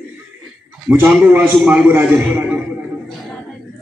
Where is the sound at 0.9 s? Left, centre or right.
Right.